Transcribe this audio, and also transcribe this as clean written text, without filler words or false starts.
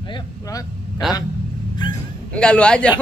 Ayo, pulang. Hah? Enggak, lu aja.